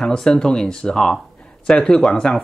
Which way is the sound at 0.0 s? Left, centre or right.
Centre.